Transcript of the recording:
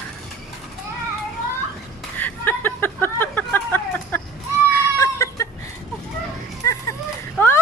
Oh!